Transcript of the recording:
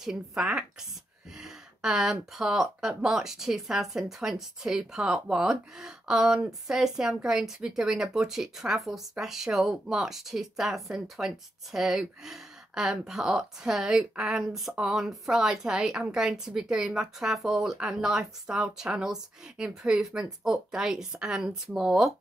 Facts, March 2022 part 1. On Thursday I'm going to be doing a budget travel special, March 2022 part 2, and on Friday I'm going to be doing my travel and lifestyle channels improvements, updates and more.